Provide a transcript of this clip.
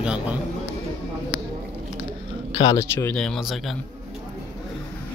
Kalit joyida emas ekan.